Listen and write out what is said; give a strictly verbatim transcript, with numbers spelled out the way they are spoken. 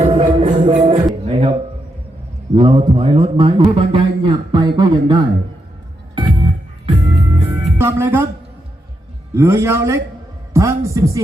นะครับ เราถอยรถมาผู้บรรยายหยับไปก็ยังได้ ทำเลยครับ เรือยาวเล็กทั้ง สิบสี่